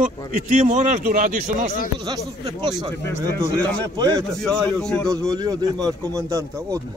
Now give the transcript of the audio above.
I ti moraš da uradiš ono što, zašto su te poslali. Eto, već Sajo si dozvolio da imaš komandanta odmah.